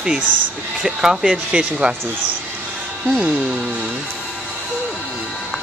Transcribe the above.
Coffee education classes.